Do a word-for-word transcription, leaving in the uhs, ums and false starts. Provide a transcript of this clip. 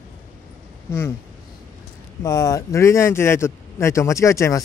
うん。まあ、塗り慣れてないと、ないと間違えちゃいます。